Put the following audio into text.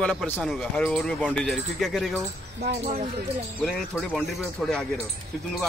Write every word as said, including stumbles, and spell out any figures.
वाला परेशान होगा, हर ओवर में बाउंड्री जा रही, फिर क्या करेगा वो? बोले थोड़े बाउंड्री पे थोड़े आगे रहो, फिर तुम लोग।